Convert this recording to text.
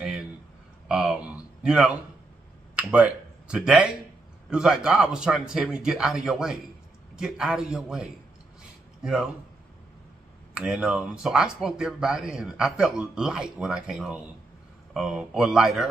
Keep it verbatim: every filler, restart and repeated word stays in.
And, um, you know, but today, it was like God was trying to tell me, get out of your way. Get out of your way, you know? And um, so I spoke to everybody, and I felt light when I came home, uh, or lighter.